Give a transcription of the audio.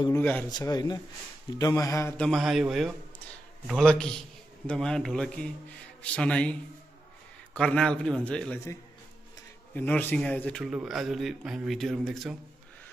लुगाहरू छ होइन। दमाहा यो भयो, ढोलकी, दमाहा, ढोलकी, सनाई, कर्नाल पनि भन्छ यसलाई चाहिँ। यो नरसिंहा यो चाहिँ ठुलो आजभोलि हामी भिडियोहरूमा देख्छौँ।